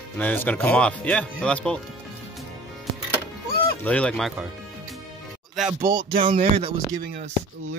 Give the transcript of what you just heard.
And then it's gonna come off. Yeah, the last bolt. Literally like my car. That bolt down there that was giving us a